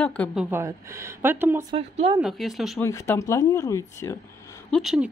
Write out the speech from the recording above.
Всякое бывает. Поэтому о своих планах, если уж вы их там планируете, лучше не